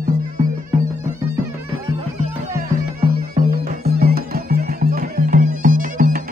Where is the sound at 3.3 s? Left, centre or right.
Right.